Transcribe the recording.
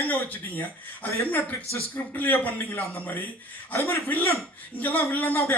எங்க வச்சுட்டீங்க? அது என்ன ட்ரிக்ஸ் ஸ்கிரிப்ட்லேயே பண்ணீங்களா அந்த மாதிரி? அதே மாதிரி வில்லன், இங்கெல்லாம் வில்லன்னா அப்படி.